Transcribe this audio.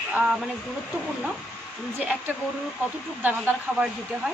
মানে গুরুত্বপূর্ণ যে একটা গরুর কতটুকু দানাদার খাবার দিতে হয়।